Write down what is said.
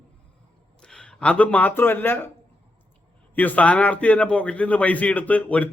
അത് മാത്രമല്ല, ഈ സ്ഥാനാർത്ഥി തന്നെ പോക്കറ്റിൽ നിന്ന് പൈസ എടുത്ത് ഒരു